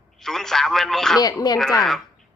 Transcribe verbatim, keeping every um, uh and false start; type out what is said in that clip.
ศูนย์สามแม่นบ่ครับ แม่นแม่นจ้ะ นั่นล่ะครับ